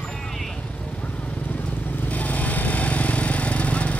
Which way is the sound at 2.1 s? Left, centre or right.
Left.